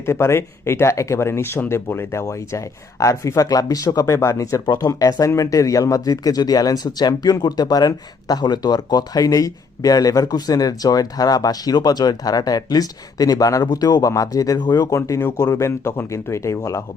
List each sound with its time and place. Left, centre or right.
0.0 s speech: left